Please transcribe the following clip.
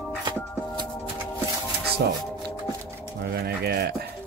So we're gonna get